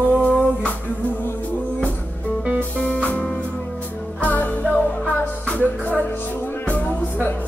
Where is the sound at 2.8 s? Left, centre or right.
Left.